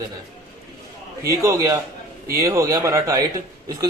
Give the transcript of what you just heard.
देना है। ठीक हो गया, ये हो गया हमारा टाइट। इसको।